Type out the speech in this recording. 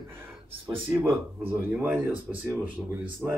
Спасибо за внимание, спасибо, что были с нами.